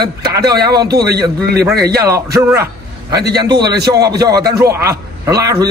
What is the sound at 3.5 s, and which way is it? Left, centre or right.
Speech, right.